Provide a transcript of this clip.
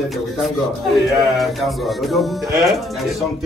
We thank God. Yeah. We thank God. Odogwu, Eh? There is something.